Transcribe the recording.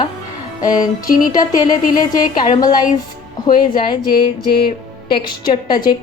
চিনিটা তেলে দিলে যে ক্যারামেলাইজ হয়ে যায়, যে টেক্সচারটা, যে